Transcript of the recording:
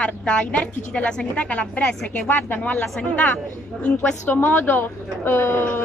I vertici della sanità calabrese che guardano alla sanità in questo modo.